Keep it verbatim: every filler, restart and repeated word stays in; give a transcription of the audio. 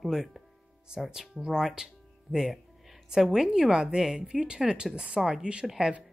loop. So it's right there. So when you are there, if you turn it to the side, you should have